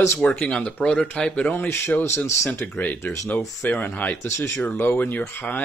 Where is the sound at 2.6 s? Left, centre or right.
Left.